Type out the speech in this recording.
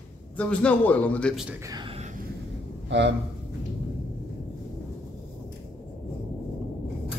There was no oil on the dipstick.